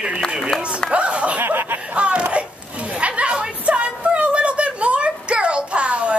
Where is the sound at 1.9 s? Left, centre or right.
Right.